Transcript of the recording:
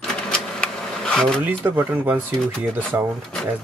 Now release the button once you hear the sound, as